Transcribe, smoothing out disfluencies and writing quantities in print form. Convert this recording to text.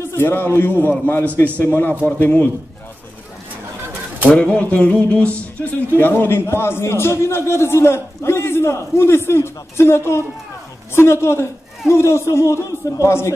Era lui Uval, mai ales că îi semăna foarte mult. O revoltă în Ludus, iar unul din paznici... Să vină gărzile! Gărzile! Unde sunt? Senator! Senatoare! Nu vreau să mor! Un paznic.